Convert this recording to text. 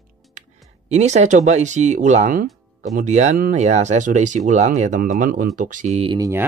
Ini saya coba isi ulang. Kemudian ya saya sudah isi ulang ya teman-teman untuk si ininya.